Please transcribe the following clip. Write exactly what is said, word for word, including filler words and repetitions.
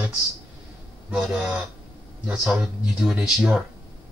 But uh, that's how you do an H D R.